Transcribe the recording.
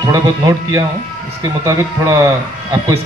थोड़ा बहुत नोट किया हूँ, उसके मुताबिक थोड़ा आपको।